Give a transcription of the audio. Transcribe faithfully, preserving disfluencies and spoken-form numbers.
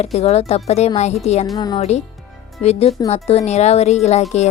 ಅಭ್ಯರ್ಥಿಗಳು ತಪ್ಪದೇ ಮಾಹಿತಿಯನ್ನು ನೋಡಿ. ವಿದ್ಯುತ್ ಮತ್ತು ನೀರಾವರಿ ಇಲಾಖೆಯಲ್ಲಿ.